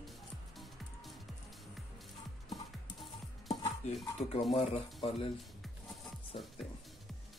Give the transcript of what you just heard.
Y esto que vamos a rasparle el sartén.